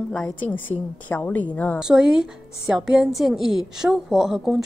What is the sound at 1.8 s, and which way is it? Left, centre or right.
A woman's voice, centre.